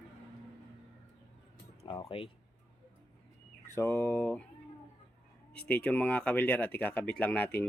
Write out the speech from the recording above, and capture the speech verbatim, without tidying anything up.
Okay. So, stay tuned mga kawilder at ikakabit lang natin.